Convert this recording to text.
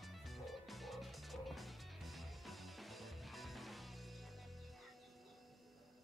(no speech)